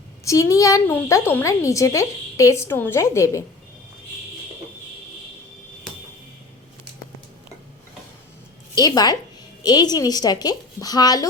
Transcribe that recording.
চিনি আর নুনটা তোমরা নিজেদের টেস্ট অনুযায়ী দেবে। এবার এই জিনিসটাকে ভালো